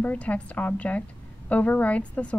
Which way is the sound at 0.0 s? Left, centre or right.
Centre.